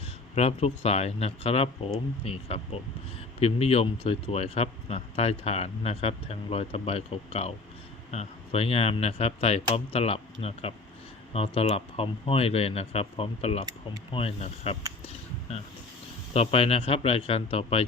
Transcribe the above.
รับทุกสายนะครับผมนี่ครับผมพิมพ์นิยมสวยๆครับนะใต้ฐานนะครับ แทงรอยตะไบเก่าๆสวยงามนะครับใส่พร้อมตลับนะครับ เอาตลับพร้อมห้อยเลยนะครับ พร้อมตลับพร้อมห้อยนะครับ ต่อไปนะครับ รายการต่อไป